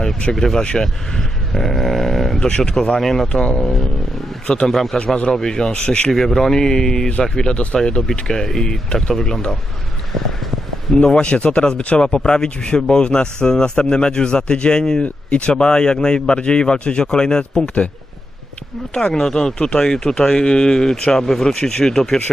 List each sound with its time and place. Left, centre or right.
0.3 s speech: centre
2.4 s speech: centre
4.4 s speech: left
4.7 s a man's voice: centre
4.9 s speech: left
6.1 s speech: centre
11.1 s speech: left
15.0 s speech: left
19.1 s speech: centre